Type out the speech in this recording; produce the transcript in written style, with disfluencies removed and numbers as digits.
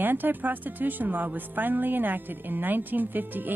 Anti-prostitution law was finally enacted in 1958.